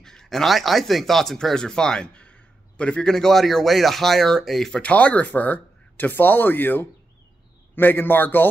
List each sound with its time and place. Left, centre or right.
0.0 s a man's voice: centre; by 8.5 s left